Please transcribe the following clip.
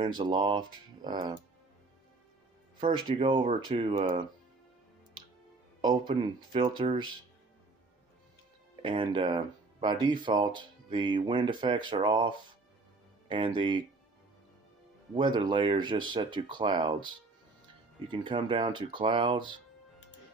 Winds Aloft. First you go over to Open Filters, and by default the wind effects are off and the weather layer is just set to clouds. You can come down to clouds.